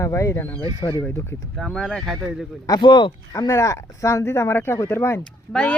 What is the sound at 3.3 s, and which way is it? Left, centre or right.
Speech, left.